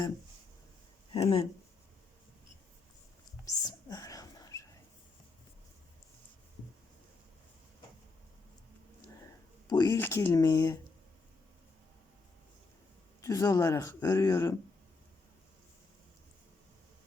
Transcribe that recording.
Hemen Bismillahirrahmanirrahim. Bu ilk ilmeği düz olarak örüyorum.